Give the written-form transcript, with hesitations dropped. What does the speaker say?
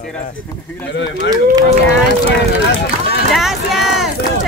Gracias. Gracias.